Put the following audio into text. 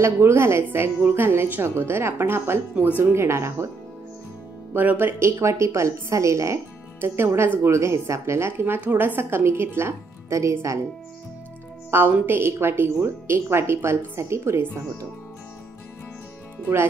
गूळ घालायचा आहे. गूळ घालण्याच्या अगोदर आपण हा पल्प मोजून घेणार आहोत. बरोबर 1 वाटी पल्प झालेला आहे, तर तेवढाच गूळ घ्यायचा आपल्याला, किंवा थोडासा कमी घेतला तरी चालेल. 0.75 ते 1 वाटी गूळ 1 वाटी पल्पसाठी पुरेसा होतो. गुळाची.